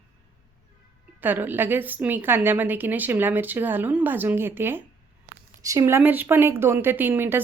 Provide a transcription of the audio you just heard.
तर लगेच मी कांद्यामध्ये की नाही शिमला मिरची घालून भाजून घेते. शिमला मिर्च पण एक 2 ते 3 मिनटं.